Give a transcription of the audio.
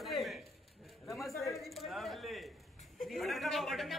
नमस्ते।